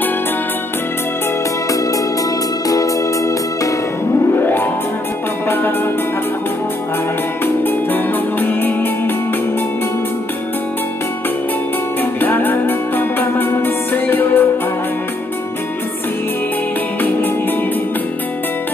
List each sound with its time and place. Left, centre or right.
2.7 s music: left
4.4 s music: left
7.4 s music: left
12.0 s music: left